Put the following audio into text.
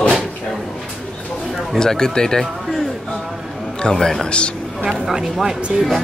Is that good, Day Day? Oh, very nice. We haven't got any wipes either.